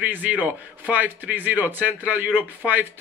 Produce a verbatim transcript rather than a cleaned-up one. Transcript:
zero, five three zero, Central Europe five.